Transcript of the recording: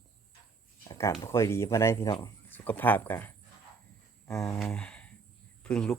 ອາກາດບໍ່ค่อยดีปานใดพี่น้อง สุขภาพกะเพิ่งลุก